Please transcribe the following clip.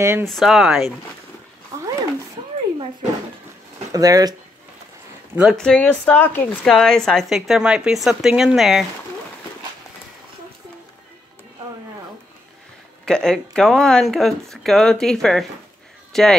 Inside. I am sorry, my friend. There's. Look through your stockings, guys. I think there might be something in there. Oh, no. Go on. Go deeper. Jay.